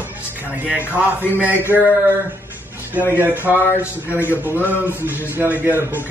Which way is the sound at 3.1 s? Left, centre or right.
Right.